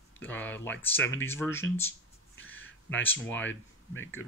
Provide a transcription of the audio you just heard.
Like 70s versions. Nice and wide, make good